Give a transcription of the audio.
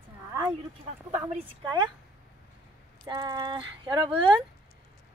자, 이렇게 갖고 마무리 짓까요? 자, 여러분.